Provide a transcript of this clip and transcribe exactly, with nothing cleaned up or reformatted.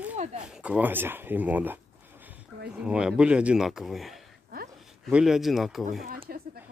Квазя и мода. Ой, а были одинаковые. А? Были одинаковые. А сейчас это.